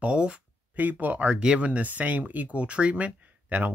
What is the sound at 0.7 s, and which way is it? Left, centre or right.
Speech, right.